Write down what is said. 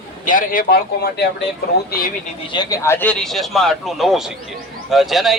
ત્યારે એ બાળકો માટે આપણે એક પ્રવૃત્તિ એવી લીધી છે કે આજે રિસેસમાં આટલું નવું શીખીએ, જેના.